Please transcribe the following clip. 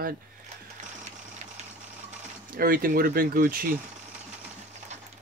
Everything would have been Gucci.